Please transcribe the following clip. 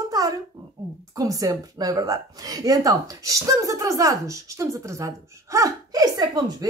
Contar, como sempre, não é verdade? Então, estamos atrasados, estamos atrasados. Isso é que vamos ver.